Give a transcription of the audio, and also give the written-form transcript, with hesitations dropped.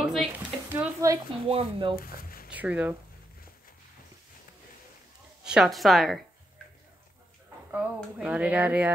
It feels like warm milk. True though. Shots fired. Oh, hey there.